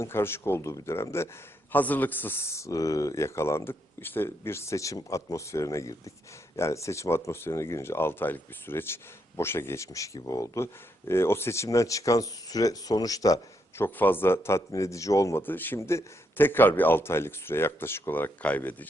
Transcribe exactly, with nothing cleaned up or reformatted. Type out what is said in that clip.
Karışık olduğu bir dönemde hazırlıksız e, yakalandık. İşte bir seçim atmosferine girdik. Yani seçim atmosferine girince altı aylık bir süreç boşa geçmiş gibi oldu. E, o seçimden çıkan süre sonuç da çok fazla tatmin edici olmadı. Şimdi tekrar bir altı aylık süre yaklaşık olarak kaybedeceğiz.